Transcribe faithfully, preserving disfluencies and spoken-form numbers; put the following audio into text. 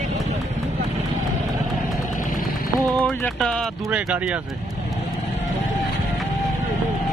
ওই যে একটা দূরে গাড়ি আছে।